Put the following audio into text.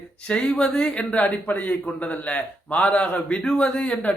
செய்வது என்ற அடிப்படையை கொண்டதல்ல, மாறாக விடுவது என்ற.